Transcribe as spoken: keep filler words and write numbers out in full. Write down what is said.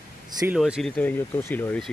Siloé City T V en YouTube, Siloé.